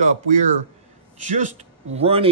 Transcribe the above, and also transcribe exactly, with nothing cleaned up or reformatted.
Up. We are just running.